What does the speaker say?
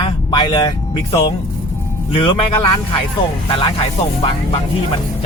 ไปเลยบิ๊กซง หรือไม่ก็ร้านขายส่ง แต่ร้านขายส่งบางที่มันจะ